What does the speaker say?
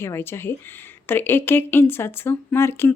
ठेवायची आहे. तर 1-1 इंचाचं मार्किंग.